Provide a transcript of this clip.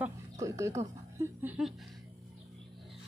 Ko, ko, ko.